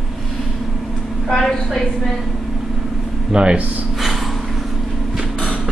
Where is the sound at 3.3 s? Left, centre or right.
Right.